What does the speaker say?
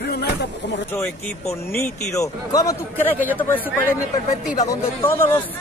Como equipo nítido. ¿Cómo tú crees que yo te puedo decir cuál es mi perspectiva? Donde todos los